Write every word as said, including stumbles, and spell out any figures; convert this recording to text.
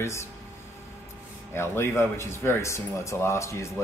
Our lever, which is very similar to last year's lever.